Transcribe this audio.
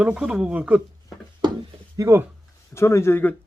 저는 코드 부분 끝. 이거 저는 이제 이거.